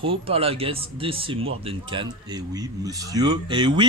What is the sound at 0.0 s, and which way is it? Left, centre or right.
Speech, centre.